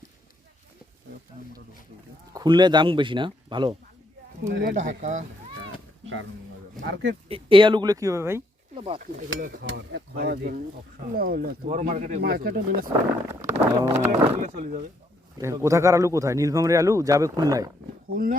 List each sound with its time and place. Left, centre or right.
2.3 s speech: centre
4.5 s speech: right
6.8 s speech: right
7.3 s a man's voice: right
8.7 s speech: right
13.4 s speech: centre
14.4 s speech: right
15.4 s a man's voice: centre
18.1 s speech: right